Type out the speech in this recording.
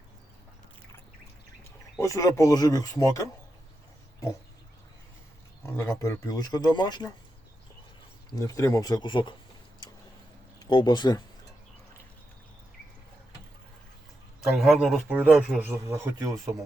Ось уже положив їх в смокер. О, ось така перепілочка домашня. Не втримався, кусок ковбаси. Так гарно розповідав, що аж захотілося самому.